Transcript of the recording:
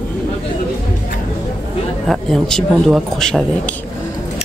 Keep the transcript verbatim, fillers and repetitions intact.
Ah, il y a un petit bandeau accroché avec.